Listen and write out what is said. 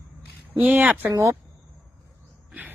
เงียบสงบ